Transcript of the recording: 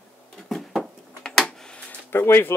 But we've